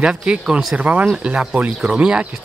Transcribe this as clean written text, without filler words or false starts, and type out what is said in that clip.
Mirad que conservaban la policromía, que